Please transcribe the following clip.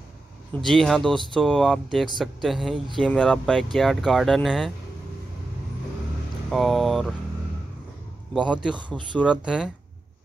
जी हाँ दोस्तों, आप देख सकते हैं ये मेरा बैकयार्ड गार्डन है और बहुत ही खूबसूरत है।